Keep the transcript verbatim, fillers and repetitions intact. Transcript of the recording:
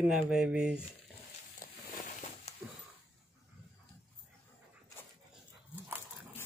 Babies.